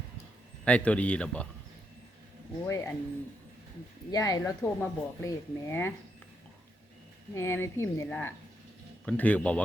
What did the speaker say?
ได้ตัวดีแล้วบ่ โอ้ย อันยายเราโทรมาบอกเลขแหมแม่ไม่พิมพ์นี่ล่ะ เพิ่นถือบ่